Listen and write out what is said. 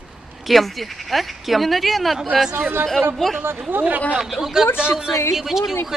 Кем? Везде. А? Кем? Кулинария, уборщица и дворник.